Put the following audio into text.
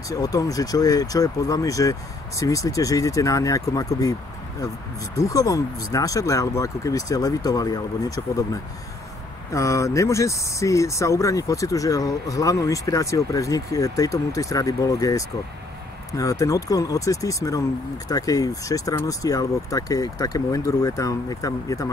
O tom, že čo je pod vami, že si myslíte, že idete na nejakom akoby vzduchovom vznášadle, alebo ako keby ste levitovali, alebo niečo podobné. Nemôžem si sa ubrániť pocitu, že hlavnou inšpiráciou pre vznik tejto Multistrady bolo GS-ko. Ten odklon od cesty smerom k takej všestrannosti alebo k takému enduru je tam.